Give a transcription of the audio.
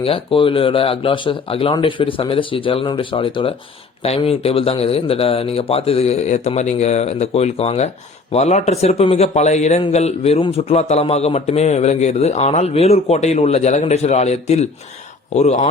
கோவிலோட அகிலாண்டேஸ்வரி சமேத Sri Jalakandeswarar ஆலயத்தோட timing table தாங்க இது. இந்த நீங்கள் பார்த்து இதுக்கு ஏற்ற மாதிரி நீங்கள் இந்த கோயிலுக்கு வாங்க. வரலாற்று சிறப்புமிக்க பல இடங்கள் வெறும் சுற்றுலா தலமாக மட்டுமே விளங்குகிறது. ஆனால் வேலூர் கோட்டையில் உள்ள ஜலகண்டேஸ்வரர் ஆலயத்தில் ஒரு